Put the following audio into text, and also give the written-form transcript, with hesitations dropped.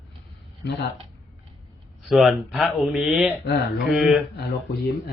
นะครับ ส่วนพระองค์นี้ คือ หลวงปู่ยิ้ม